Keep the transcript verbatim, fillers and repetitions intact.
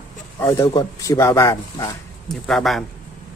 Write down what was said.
ឲ្យទៅគាត់ព្យាបាលបានបាទយើងប្រើបាន។